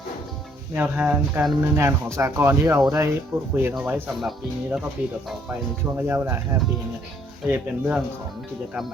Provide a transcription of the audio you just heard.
แนวทางการดำเนินงานของสหกรณ์ที่เราได้พูดคุยกันเอาไว้สำหรับปีนี้แล้วก็ปีต่อๆไปในช่วงระยะเวลา 5 ปีเนี่ยก็จะเป็นเรื่องของกิจกรรม